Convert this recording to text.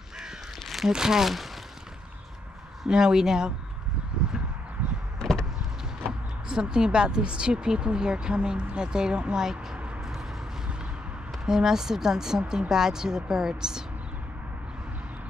Okay. Now we know. Something about these two people here coming that they don't like. They must have done something bad to the birds.